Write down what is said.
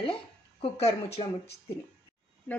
Cooker ಮುಚ್ಚಳ ಮುಚ್ತೀನಿ. ನೋಡಿ.